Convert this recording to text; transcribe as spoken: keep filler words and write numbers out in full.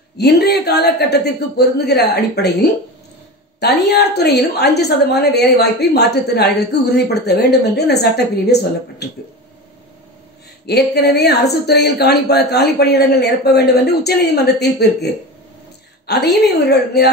இன்றைய காலகட்டத்திற்கு பொருந்துகிற அடிப்படையில் தனியார் துறையிலும் அஞ்சு சதமான வேலை வாய்ப்பை மாற்றுத்திறனாளிகளுக்கு உறுதிப்படுத்த வேண்டும் என்று இந்த சட்டப்பிரிவே சொல்லப்பட்டிருக்கு. ஏற்கனவே அரசு துறையில் காணி காலி பணியிடங்கள் நிரப்ப வேண்டும் என்று உச்சநீதிமன்ற தீர்ப்பு இருக்கு. அதையும் இவர்கள்.